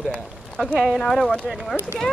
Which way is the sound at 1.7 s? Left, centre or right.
Right.